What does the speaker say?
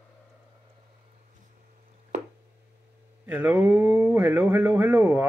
Hello, hello, hello, hello.